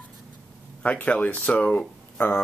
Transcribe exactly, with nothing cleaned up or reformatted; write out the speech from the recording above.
Hi, Kelly. So, um,